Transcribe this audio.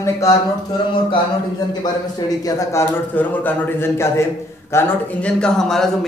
हमने Carnot theorem और Carnot engine के बारे में स्टडी किया था। कार्नोट थ्योरम और कार्नोट इंजन क्या थे? कार्नोट इंजन का हमारा जो